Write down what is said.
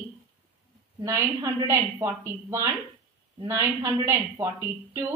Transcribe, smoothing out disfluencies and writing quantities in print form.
941, 942.